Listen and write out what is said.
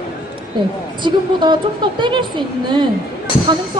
네, 지금보다 좀 더 때릴 수 있는 가능성.